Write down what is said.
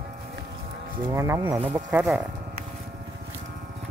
Vô nó nóng là nó bứt hết á.